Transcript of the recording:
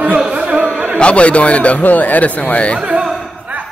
My boy doing it the hood Edison way.